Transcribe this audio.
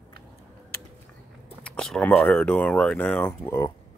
That's what I'm out here doing right now. Well,